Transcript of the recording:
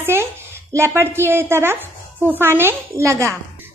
से लेपर्ड की तरफ फुफाने लगा।